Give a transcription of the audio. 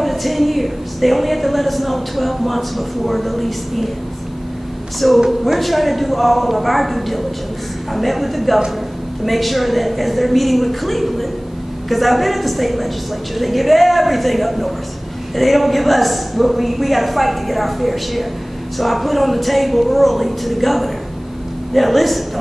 To 10 years. They only have to let us know 12 months before the lease ends. So we're trying to do all of our due diligence. I met with the governor to make sure that as they're meeting with Cleveland, because I've been at the state legislature, they give everything up north. And they don't give us what we got to fight to get our fair share. So I put on the table early to the governor, now listen,